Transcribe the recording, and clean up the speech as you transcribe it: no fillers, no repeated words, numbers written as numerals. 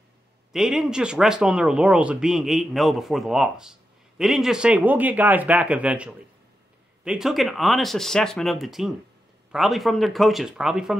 They didn't just rest on their laurels of being 8-0 before the loss. They didn't just say, we'll get guys back eventually. They took an honest assessment of the team, probably from their coaches, probably from